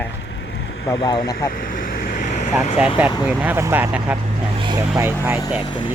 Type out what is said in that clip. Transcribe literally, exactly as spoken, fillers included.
เบาๆนะครับ สามแสนแปดหมื่นห้าพัน บาทนะครับอ่าเดี๋ยวไฟท้ายแตกตัวนี้